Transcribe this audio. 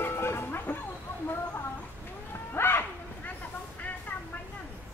មិនមើលហ៎ ខ្ញុំស្អាតតែបងស្អាតតាមមិញហ្នឹង។